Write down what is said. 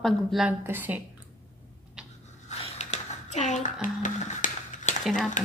Pag-vlog kasi Sorry. Tinapon.